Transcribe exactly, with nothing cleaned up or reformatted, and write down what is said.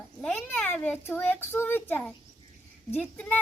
લઈને આવ્યો છું એક સુવિચાર. જીતના.